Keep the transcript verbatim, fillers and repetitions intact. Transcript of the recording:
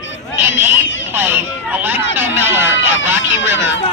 In eighth place, Alexa Miller at Rocky River.